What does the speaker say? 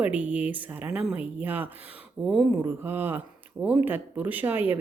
திருவடியே சரணமையா. ஓம் முருகா. ஓம் தத்புருஷாய.